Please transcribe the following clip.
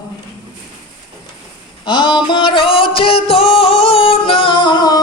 আমার চেতনা।